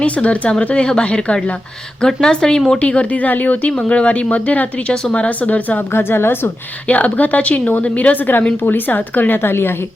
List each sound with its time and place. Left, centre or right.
0.0 s speech: left
5.9 s a woman's voice: left
6.8 s speech: left
9.4 s a woman's voice: left